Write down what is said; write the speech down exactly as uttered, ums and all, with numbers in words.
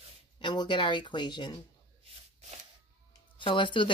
And we'll get our equation. So let's do the